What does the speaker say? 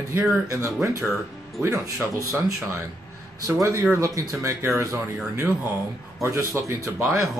And here in the winter, we don't shovel sunshine. So whether you're looking to make Arizona your new home or just looking to buy a home,